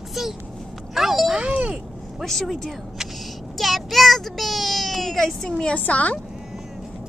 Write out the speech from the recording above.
Say hi. All right. What should we do? Get Build-A-Bear. Can you guys sing me a song?